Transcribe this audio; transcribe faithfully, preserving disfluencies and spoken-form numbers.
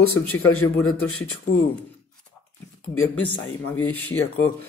Jsem čekal, že bude trošičku jakby zajímavější, jako.